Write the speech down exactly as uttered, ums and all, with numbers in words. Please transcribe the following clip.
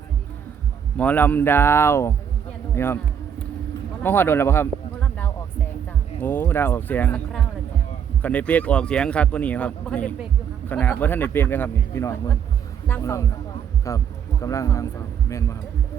หมอลำดาว นี่ครับ มาฮอดโดนแล้วบ่ครับ หมอลำดาวออกแสงจ้ะ โอ้ดาวออกเสียง สักคราวแล้วจ้ะ คันได้เปียกออกเสียงครับตัวนี้ครับ บ่ได้เบรกอยู่ค่ะ ขนาดว่าท่านได้เปียกเลยครับนี่พี่น้องมึง นั่งเฝ้า ครับกำลังนั่งฟังแม่นบ่ครับ